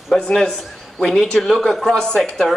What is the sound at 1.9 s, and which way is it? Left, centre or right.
Speech, centre.